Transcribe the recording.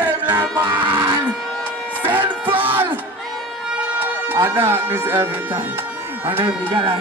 Man, sinful. And darkness every time. And every girl.